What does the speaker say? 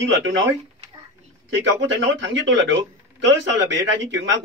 Những lời tôi nói thì cậu có thể nói thẳng với tôi là được. Cớ sao là bịa ra những chuyện ma.